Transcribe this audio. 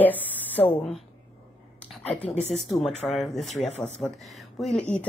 Yes, so I think this is too much for the three of us, but we'll eat.